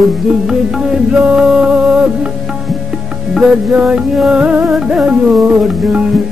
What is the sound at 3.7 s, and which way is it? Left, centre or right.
Music, centre.